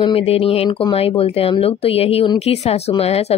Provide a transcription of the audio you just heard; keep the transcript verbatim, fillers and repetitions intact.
Mummy दे रही हैं, इनको माई बोलते हैं हम लोग, तो यही उनकी सासू माँ है। सब।